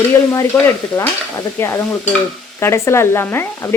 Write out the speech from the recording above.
பொரியல் மாதிரி கூட எடுத்துக்கலாம். அது உங்களுக்கு கடைசலாக இல்லாமல் அப்படியே.